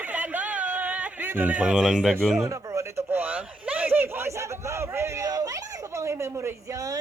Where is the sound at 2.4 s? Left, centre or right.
Right.